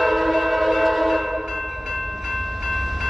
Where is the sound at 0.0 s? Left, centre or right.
Centre.